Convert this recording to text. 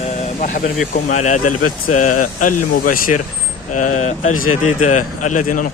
مرحبا بكم على هذا البث المباشر الجديد الذي.